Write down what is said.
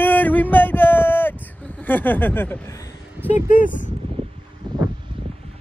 We made it! Check this.